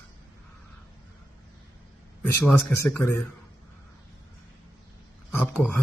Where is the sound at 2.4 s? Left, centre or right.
Centre.